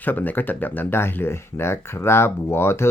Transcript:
ชอบแบบไหนก็จัดแบบนั้นได้เลยนะครับ Water.